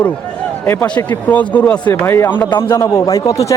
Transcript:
গরু। এই পাশে একটি ক্রস গরু আছে ভাই, আমরা দাম জানাবো। ভাই কত?